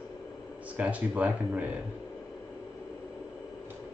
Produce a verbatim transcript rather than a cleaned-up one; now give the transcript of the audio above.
Scotchy black and red.